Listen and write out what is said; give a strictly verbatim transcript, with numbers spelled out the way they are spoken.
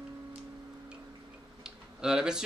Allora, la versione